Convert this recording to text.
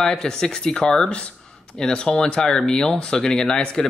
To 60 carbs in this whole entire meal. So getting a nice good